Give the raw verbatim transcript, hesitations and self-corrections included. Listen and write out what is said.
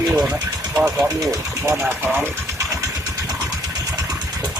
นิ้วครับคอสองนิ้วคอหน้าสอง